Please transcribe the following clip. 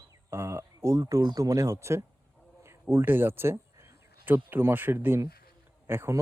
উল্টো উল্টো মনে হচ্ছে, উল্টে যাচ্ছে। চৈত্র মাসের দিন এখনো।